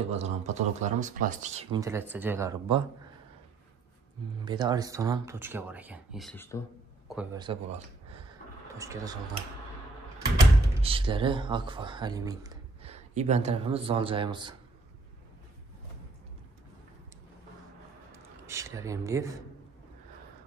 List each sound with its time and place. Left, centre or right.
0.1 s speech: centre
4.5 s speech: centre
7.1 s speech: centre
10.8 s speech: centre
18.1 s speech: centre